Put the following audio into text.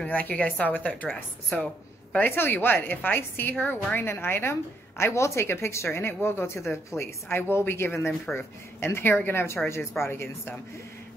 Like you guys saw with that dress. So, but I tell you what, if I see her wearing an item, I will take a picture and it will go to the police. I will be giving them proof, and they are going to have charges brought against them.